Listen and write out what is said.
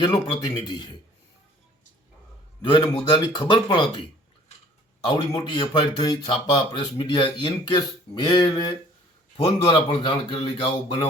એનો પ્રતિનિધિ છે. જો એને મુદ્દાની ખબર પણ હતી, આવડી મોટી એફઆઈઆર થઈ, છાપા, press media, in case મેં એને ફોન દ્વારા પણ જાણ કરેલી કે આવો બનાવ.